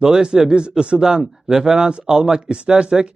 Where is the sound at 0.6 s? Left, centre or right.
Right.